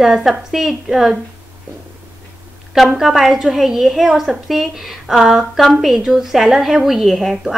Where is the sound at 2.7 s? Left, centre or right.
Centre.